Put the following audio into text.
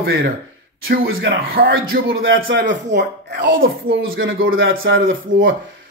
Elevator. Two is going to hard dribble to that side of the floor. All the flow is going to go to that side of the floor.